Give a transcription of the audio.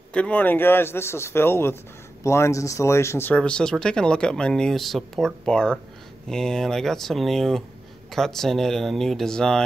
Good morning, guys. This is Phil with Blindz Installation Services. We're taking a look at my new support bar, and I got some new cuts in it and a new design.